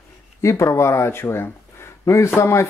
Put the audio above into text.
И проворачиваем. Ну и сама